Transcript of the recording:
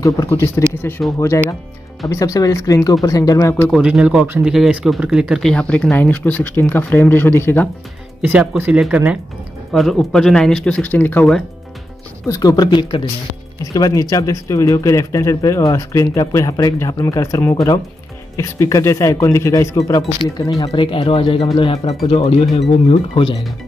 के ऊपर कुछ इस तरीके से शो हो जाएगा। अभी सबसे पहले स्क्रीन के ऊपर सेंटर में आपको एक ओरिजिनल का ऑप्शन दिखेगा, इसके ऊपर क्लिक करके यहाँ पर एक 9:16 का फ्रेम रेशो दिखेगा, इसे आपको सिलेक्ट करना है और ऊपर जो 9:16 लिखा हुआ है उसके ऊपर क्लिक कर देना है। इसके बाद नीचे आप देख सकते हो वीडियो के left hand side पे स्क्रीन पे आपको यहाँ पर एक, जहाँ पर मैं कर्सर मूव कर रहा हूँ, एक स्पीकर जैसा आइकॉन दिखेगा, इसके ऊपर आपको क्लिक करना है। यहाँ पर एक एरो आ जाएगा, मतलब यहाँ पर आपका जो ऑडियो है वो म्यूट हो जाएगा।